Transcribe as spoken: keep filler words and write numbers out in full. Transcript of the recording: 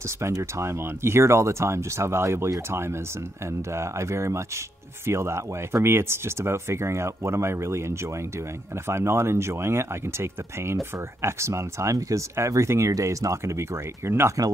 To spend your time on. You hear it all the time, just how valuable your time is, and, and uh, I very much feel that way. For me, it's just about figuring out what am I really enjoying doing. And if I'm not enjoying it, I can take the pain for X amount of time, because everything in your day is not gonna be great. You're not gonna